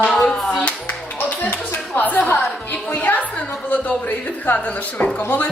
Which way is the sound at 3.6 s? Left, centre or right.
Left.